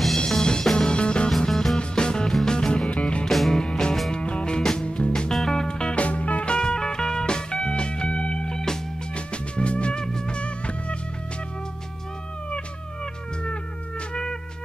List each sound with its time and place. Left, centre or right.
0.3 s music: centre
1.5 s music: centre
1.8 s music: centre
3.3 s music: centre
3.6 s music: centre
5.3 s music: centre; by 11.0 s left
12.4 s music: left